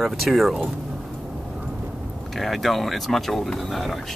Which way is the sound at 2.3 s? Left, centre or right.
Centre.